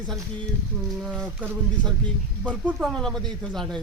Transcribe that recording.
सारखी करवंदीसारखी भरपूर प्रमाणामध्ये इथं झाडं आहेत.